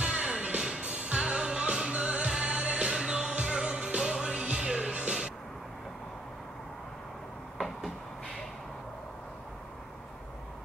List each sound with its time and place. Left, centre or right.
0.0 s music: right
0.6 s music: centre
0.8 s music: right
2.9 s music: centre